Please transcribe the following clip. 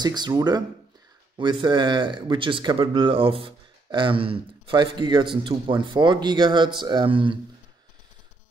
6 router with which is capable of 5 gigahertz and 2.4 gigahertz.